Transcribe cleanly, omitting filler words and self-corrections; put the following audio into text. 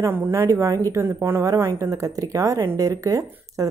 நான் முன்னாடி வாங்கிட்டு வந்து போன வாரம் வாங்கிட்டு வந்த கத்திரிக்காய் 2 இருக்குது. ஸோ.